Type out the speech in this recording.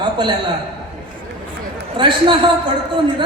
आपल्याला प्रश्न हा पडतो.